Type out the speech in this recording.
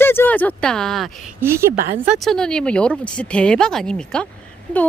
좋아졌다. 이게 14,000원이면 여러분 진짜 대박 아닙니까?